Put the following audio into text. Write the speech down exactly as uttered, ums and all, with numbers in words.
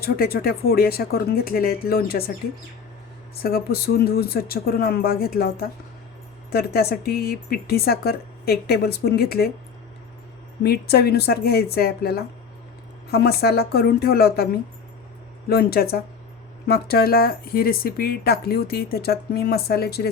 छोट्या छोट्या फोडी अशा करून घेतलेल्या आहेत लोणच्यासाठी. सगळं पुसून धुवून स्वच्छ करून आंबा घेतला होता. तर त्यासाठी पिठी साखर एक टेबलस्पून घेतले. मीठ चवीनुसार घ्यायचं आहे आपल्याला. हा मसाला करून ठेवला होता मी लोणच्याचा. मागच्या वेळेला ही रेसिपी टाकली होती, त्याच्यात मी मसाल्याची.